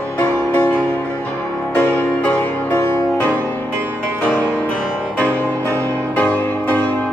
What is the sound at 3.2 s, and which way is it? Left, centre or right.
Music, left.